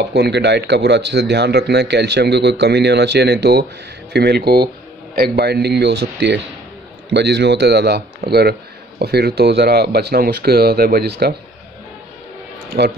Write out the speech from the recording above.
आपको उनके डाइट का पूरा अच्छे से ध्यान रखना है, कैल्शियम की कोई कमी नहीं होना चाहिए, नहीं तो फीमेल को एक बाइंडिंग भी हो सकती है, बजीज़ में होता है ज़्यादा अगर, और फिर तो ज़रा बचना मुश्किल हो जाता है बजीज़ का। और।